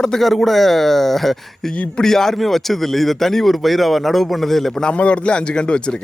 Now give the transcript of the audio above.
தோட்டத்துக்காரர் கூட இப்படி யாருமே வச்சதில்லை. இதை தனி ஒரு பயிராக நடவு பண்ணதே இல்லை. இப்போ நம்ம தோட்டத்துல 5 கண்டு வச்சிருக்கேன்.